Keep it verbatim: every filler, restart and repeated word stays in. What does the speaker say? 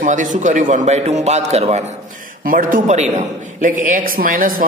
માંથી શું કર્યું? One by two બાદ કરવાના. મળતું પરિણામ એટલે કે એક્સ માઇનસ.